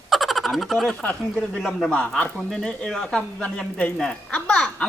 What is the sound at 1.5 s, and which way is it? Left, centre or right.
Speech, centre.